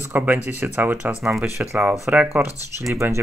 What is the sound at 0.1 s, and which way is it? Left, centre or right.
Speech, right.